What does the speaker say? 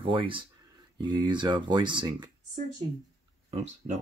Voice, you can use VoiceSync. Searching. Oops, no.